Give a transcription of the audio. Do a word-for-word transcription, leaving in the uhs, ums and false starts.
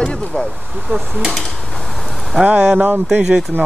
Aí do Vale. Chuta assim. Ah, é, não, não tem jeito não.